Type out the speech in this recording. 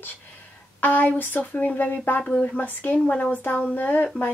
I was suffering very badly with my skin when I was down there. My